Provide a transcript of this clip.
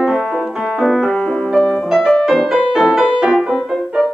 (no speech)